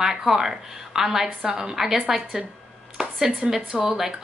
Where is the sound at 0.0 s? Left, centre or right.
Centre.